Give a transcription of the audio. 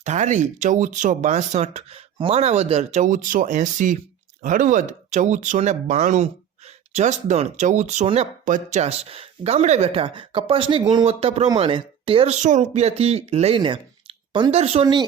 ધારી 1462, માણાવદર 1480, હળવદ 1492, જસદણ 1450. ગામડે બેઠા કપાસની ગુણવત્તા પ્રમાણે 1300 રૂપિયાથી લઈને 1500ની.